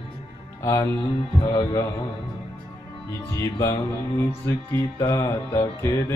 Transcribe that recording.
あんたが一番好きだだけ。